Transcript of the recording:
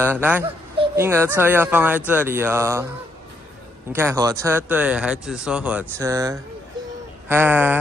来，婴儿车要放在这里哦。你看火车队，孩子说火车，啊。